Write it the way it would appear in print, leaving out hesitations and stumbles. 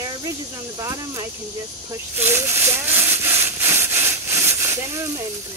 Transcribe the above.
There are ridges on the bottom. I can just push the leaves down, spin them, and